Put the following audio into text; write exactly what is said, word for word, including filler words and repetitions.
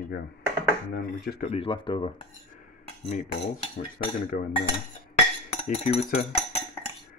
You go. And then we've just got these leftover meatballs, which they're gonna go in there. If you were to